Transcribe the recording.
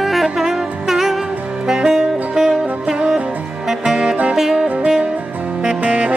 (no speech)